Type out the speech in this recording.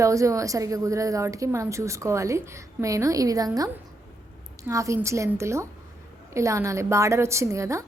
Blouse సరిగ్గా కుదరదు కాబట్టి మనం చూసుకోవాలి. మెయిన్ ఈ విధంగా హాఫ్ ఇంచ్ లెంత్లో ఇలా అనాలి. బార్డర్ వచ్చింది కదా.